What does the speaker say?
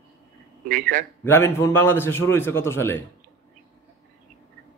জি sir. গ্রামীণ phone বাংলাদেশে শুরু হয়েছে কত সালে?